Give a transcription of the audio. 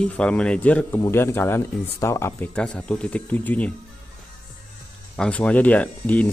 File Manager, kemudian kalian install APK 1.7 nya. Langsung aja di.